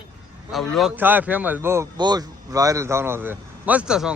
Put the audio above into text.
આ વ્લોગ થાય ફેમસ, બહુ બહુ વાયરલ થવાનો છે. મસ્ત સોંગ.